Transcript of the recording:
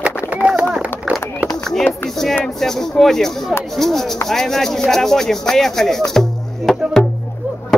Не стесняемся, выходим. А иначе хороводим. Поехали.